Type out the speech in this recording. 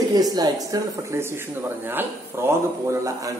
കേസിലെ external fertilisation എന്ന് പറഞ്ഞാൽ ഫ്രോഗ് പോലുള്ള.